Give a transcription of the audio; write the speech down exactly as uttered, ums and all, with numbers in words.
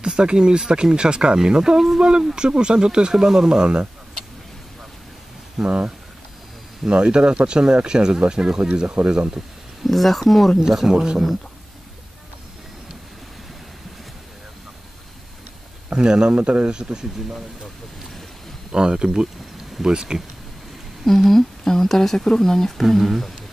Z takimi, z takimi trzaskami. No to, ale przypuszczam, że to jest chyba normalne. No. No i teraz patrzymy, jak księżyc właśnie wychodzi za horyzontu. Za chmur, nie Za chmur w sumie. Nie, no my teraz jeszcze tu siedzimy, ale... O, jakie bły- błyski. Mhm. A on teraz jak równo, nie w pełni. Mhm.